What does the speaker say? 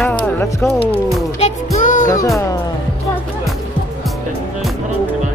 Let's go. Let's go. 가자.